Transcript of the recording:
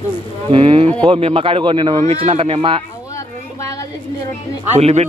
పో మీ అమ్మ కాడికో, నిన్న వంగించిందంట మీ అమ్మ. పుల్లి బిడ్డ.